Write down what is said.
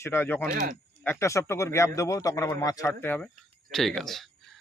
সেটা যখন একটা সপ্তাহ করে গ্যাপ দেবো তখন আবার মাছ ছাড়তে হবে। ঠিক আছে।